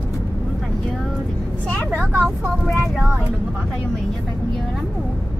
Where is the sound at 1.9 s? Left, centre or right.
Right.